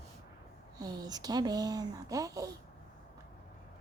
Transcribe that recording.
His cabin, okay.